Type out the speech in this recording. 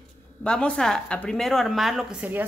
Vamos a primero armar lo que sería